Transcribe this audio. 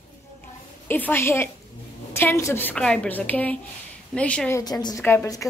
If I hit 10 subscribers, okay? Make sure I hit 10 subscribers.